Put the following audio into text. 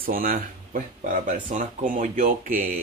Pues, para personas como yo que